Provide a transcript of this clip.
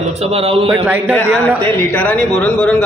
Lok Sabha Rahul But right now they are not. ते लिटरांनी भरून भरून.